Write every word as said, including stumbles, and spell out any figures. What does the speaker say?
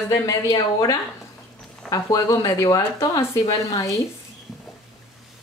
De media hora a fuego medio alto, así va el maíz.